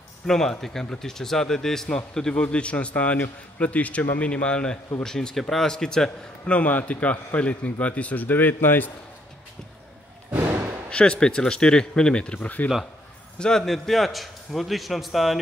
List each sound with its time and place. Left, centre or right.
0.3 s a man's voice: centre
6.4 s a man's voice: left
10.9 s speech: centre
12.4 s a man's voice: left
13.4 s a man's voice: centre